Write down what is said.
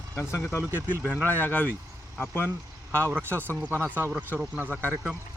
घनसावंगी तालुक्यातील भेंडाळा या गावी आपण हा वृक्षसंगोपनाचा, वृक्षारोपणाचा कार्यक्रम.